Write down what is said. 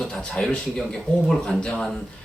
다 자율신경계 호흡을 관장하는.